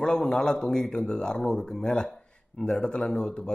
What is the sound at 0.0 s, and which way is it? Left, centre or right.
A man's voice, centre.